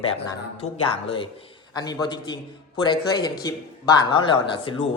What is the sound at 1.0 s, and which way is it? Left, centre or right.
Speech, centre.